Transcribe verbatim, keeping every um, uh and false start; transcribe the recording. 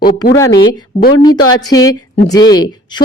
ও পুরাণে বর্ণিত আছে যে।